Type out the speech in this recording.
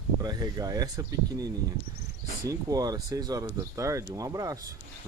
Para regar essa pequenininha 5 horas, 6 horas da tarde, um abraço.